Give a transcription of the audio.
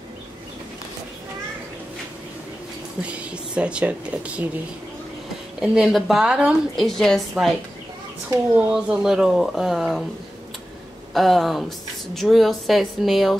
He's such a cutie. And then the bottom is just like tools, a little drill sets, nail